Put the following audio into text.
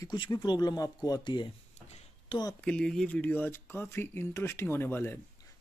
कि कुछ भी प्रॉब्लम आपको आती है तो आपके लिए ये वीडियो आज काफ़ी इंटरेस्टिंग होने वाला है।